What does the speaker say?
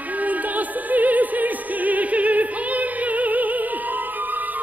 Und das Märchen steht gefangen.